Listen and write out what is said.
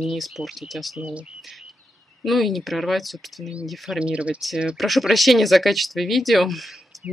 Не испортить основу. Ну и не прорвать, собственно, не деформировать. Прошу прощения за качество видео.